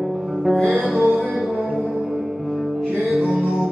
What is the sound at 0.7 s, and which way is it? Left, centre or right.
Music, right.